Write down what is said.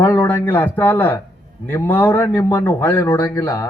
ಹೊಳ್ಳಿ ನೋಡಂಗಿಲ್ಲ. ಅಷ್ಟ ಅಲ್ಲ, ನಿಮ್ಮವರ ನಿಮ್ಮನ್ನು ಹೊಳ್ಳಿ ನೋಡಂಗಿಲ್ಲ.